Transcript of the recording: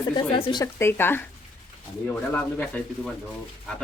असं कसं असू शकतंय का? आणि एवढ्या लांब भेटायची ती म्हणलो आता.